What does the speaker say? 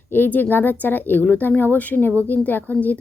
এই যে গাঁদার চারা, এগুলো তো আমি অবশ্যই নেব, কিন্তু এখন যেহেতু